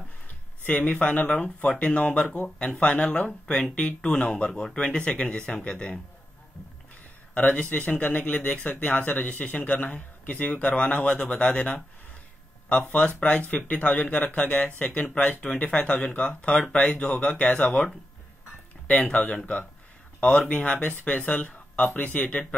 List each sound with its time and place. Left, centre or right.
0.7 s speech: left
7.3 s speech: left
12.8 s speech: left
18.9 s speech: left